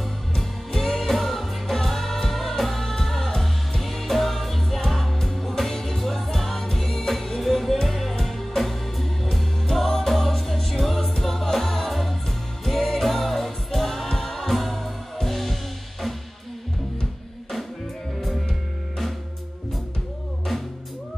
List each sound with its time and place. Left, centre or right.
0.3 s music: centre